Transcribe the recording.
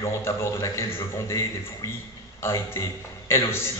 À bord de laquelle je vendais des fruits a été, elle aussi,